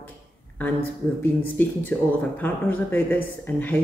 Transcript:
And we've been speaking to all of our partners about this and how